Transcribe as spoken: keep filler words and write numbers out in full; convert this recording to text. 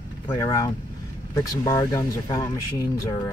Play around, pick some bar guns or fountain machines or